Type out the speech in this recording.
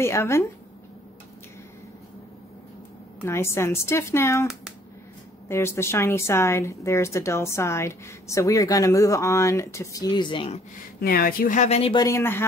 The oven. Nice and stiff now. There's the shiny side, there's the dull side. So we are going to move on to fusing. Now, if you have anybody in the house